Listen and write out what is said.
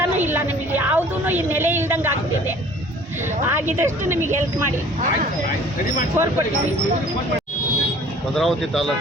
ಇಲ್ಲ ನಮಗೆ ಯಾವುದೂ ಈ ನೆಲೆ ಇಲ್ದಂಗೆ ಆಗ್ತಿದೆ. ಆಗಿದಷ್ಟು ನಮಗೆ ಹೆಲ್ಪ್ ಮಾಡಿ ಕೋರ್ಕೊಟ್ಟಿವಿ. ಭದ್ರಾವತಿ ತಾಲೂಕು.